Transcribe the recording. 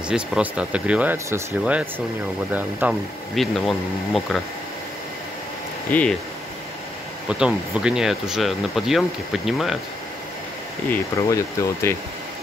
Здесь просто отогревает, все сливается у него вода. Ну, там видно, вон мокро. И потом выгоняют уже на подъемки, поднимают и проводят ТО-3.